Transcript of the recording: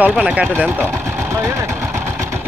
অল্প না কাটে দেন তো।